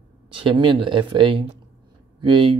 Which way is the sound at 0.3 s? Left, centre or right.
Right.